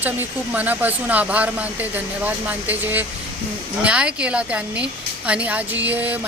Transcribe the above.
मी खूप मनापासून आभार मानते, धन्यवाद मानते, जे न्याय केला त्यांनी. आणि आज ये.